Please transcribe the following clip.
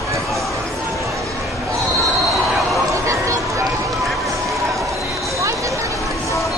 Why is it 31?